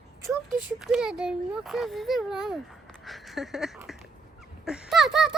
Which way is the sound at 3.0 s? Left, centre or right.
Centre.